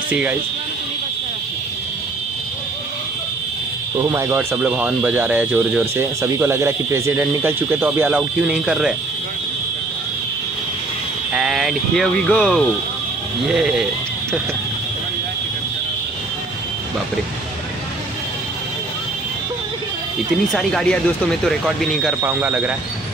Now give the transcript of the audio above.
See guys, oh my God, सब लोग horn बजा रहे हैं जोर जोर से। सभी को लग रहा है कि प्रेसिडेंट निकल चुके तो अभी अलाउड क्यों नहीं कर रहे। And here we go, ये बाप रे, इतनी सारी गाड़ियाँ दोस्तों, मैं तो रिकॉर्ड भी नहीं कर पाऊंगा लग रहा है।